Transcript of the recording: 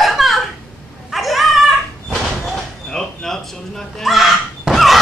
Come on. I got her. Nope, nope, shoulder's not down.